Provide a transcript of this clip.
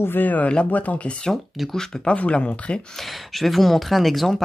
Trouvé la boîte en question, du coup je peux pas vous la montrer. Je vais vous montrer un exemple.